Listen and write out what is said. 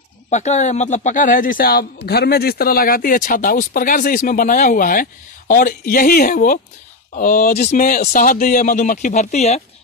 पकड़, मतलब पकड़ है, जैसे आप घर में जिस तरह लगाती है छाता, उस प्रकार से इसमें बनाया हुआ है। और यही है वो जिसमें शहद ये मधुमक्खी भरती है।